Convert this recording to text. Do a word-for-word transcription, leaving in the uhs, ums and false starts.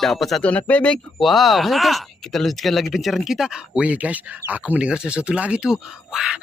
Dapat satu anak bebek. Wow, ayo guys, kita lanjutkan lagi pencarian kita. Wih guys, aku mendengar sesuatu lagi tuh. Wah,